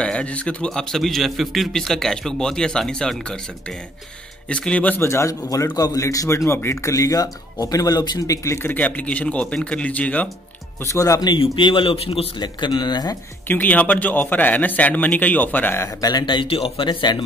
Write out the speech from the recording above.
आया है जिसके थ्रू आप सभी जो है 50 रुपीज़ का कैशबैक बहुत ही आसानी से अर्न कर सकते हैं। इसके लिए बस बजाज वॉलेट को आप लेटेस्ट वर्जन में अपडेट कर लीजिएगा। ओपन वाले ऑप्शन पे क्लिक करके एप्लीकेशन को ओपन कर लीजिएगा। उसके बाद आपने यूपीआई वाले ऑप्शन को सिलेक्ट कर लेना है, क्योंकि यहाँ पर जो ऑफर आया है ना, सेंड मनी का ही ऑफर आया है, Valentine's day offer है सेंड।